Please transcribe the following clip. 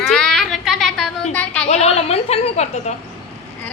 ઓલો ઓલો મંથન શું કરતો હતો?